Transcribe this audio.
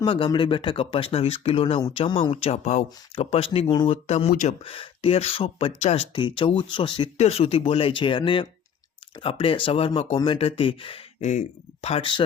ગામડે બેઠા કપાસના 20 કિલોના ઊંચામાં ઊંચા ભાવ કપાસની ગુણવત્તા મુજબ 1350થી 1470 સુધી બોલાય છે. અને આપણે સવારમાં કોમેન્ટ હતી એ ફાટસર.